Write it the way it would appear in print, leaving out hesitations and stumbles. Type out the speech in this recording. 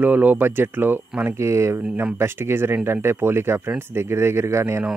లో బడ్జెట్లో మనకి బెస్ట్ గీజర్ ఏంటంటే పాలీక్యాబ్ ఫ్రెండ్స్. దగ్గర దగ్గరగా నేను